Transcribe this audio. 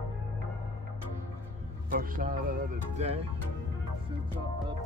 First shot of the day, center of